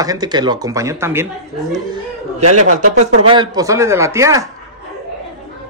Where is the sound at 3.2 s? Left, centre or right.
Centre.